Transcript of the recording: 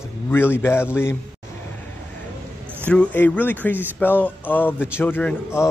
Really badly. Through a really crazy spell of the children of